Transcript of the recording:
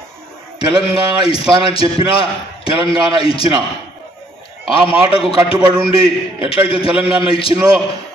తెలంగాణ ఇస్తానని చెప్పినా తెలంగాణ ఇచ్చిన ఆ మాటకు కట్టుబడి ఉండి ఎట్లయితే తెలంగాణ ఇచ్చినో.